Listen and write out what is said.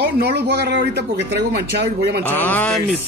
No los voy a agarrar ahorita porque traigo manchado y voy a manchar a los Ah, mis.